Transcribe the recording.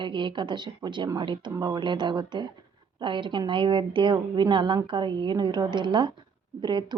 ಏಕಾದಶಿ ಪೂಜೆ ಮಾಡಿ ತುಂಬ ಒಳ್ಳೆಯದಾಗುತ್ತೆ. ರಾಯರಿಗೆ ನೈವೇದ್ಯ, ಹೂವಿನ ಅಲಂಕಾರ ಏನೂ ಇರೋದಿಲ್ಲ. ಬರೀ.